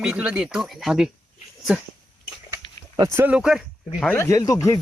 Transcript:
मी तुला देतो. हा दे, चल चल लवकर. हा घेल तो, घे.